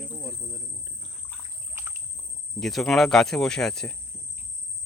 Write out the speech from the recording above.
গেছো কাঁকড়া গাছে বসে আছে।